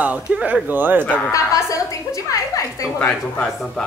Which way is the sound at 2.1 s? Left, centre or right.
Left.